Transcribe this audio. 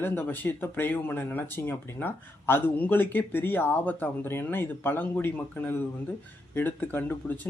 இந்த விஷயத்தை பிரயோகம் பண்ண நினச்சிங்க அப்படின்னா அது உங்களுக்கே பெரிய ஆபத்தாக வந்துடும். ஏன்னா இது பழங்குடி மக்கள் வந்து எடுத்து கண்டுபிடிச்சி.